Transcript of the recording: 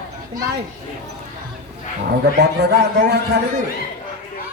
ขึ้นไป เอากระบอลทางด้านบอลคาเดมี่